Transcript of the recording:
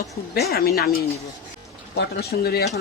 ফুটবে, আমি নামিয়ে নিব। পটল সুন্দরী এখন।